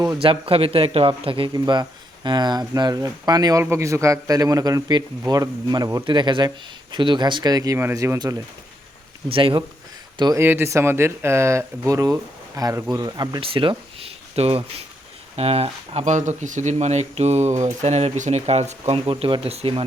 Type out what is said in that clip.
জাব খাবে তার একটা ভাব থাকে, কিংবা আপনার পানি অল্প কিছু খাক, তাহলে মনে করেন পেট মানে ভর্তি দেখা যায়। শুধু ঘাস খায় কি মানে জীবন চলে? যাই হোক, তো এই হইতেছে আমাদের গরু আর গরুর আপডেট ছিল। তো আপাতত কিছুদিন মানে একটু চ্যানেলের পিছনে কাজ কম করতে পারতেছি, মানে।